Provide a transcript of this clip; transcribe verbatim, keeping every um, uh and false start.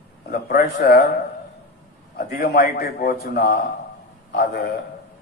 அந்த ப்ரெஷர் அதிகமாயிட்டே போச்சுன்னா அது.